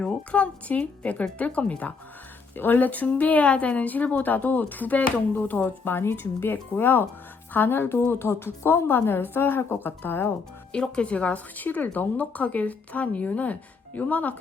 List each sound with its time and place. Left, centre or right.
0.0 s speech: left
2.6 s speech: left
5.8 s a woman's voice: left
10.7 s speech: centre